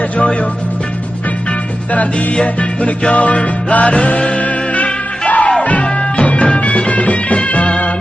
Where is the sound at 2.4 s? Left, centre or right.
Left.